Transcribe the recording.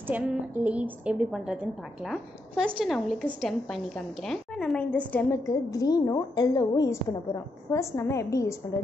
Stem leaves எப்படி பண்ணுறதுன்னு பார்க்கலாம். ஃபர்ஸ்ட்டு நான் உங்களுக்கு ஸ்டெம் பண்ணி காமிக்கிறேன். இப்போ நம்ம இந்த ஸ்டெம்முக்கு க்ரீனும் எல்லோவும் யூஸ் பண்ண போகிறோம். ஃபர்ஸ்ட் நம்ம எப்படி யூஸ் பண்ணுறது?